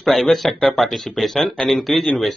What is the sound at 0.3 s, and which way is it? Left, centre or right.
Speech, centre.